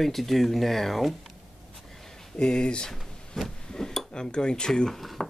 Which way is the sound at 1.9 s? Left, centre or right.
Centre.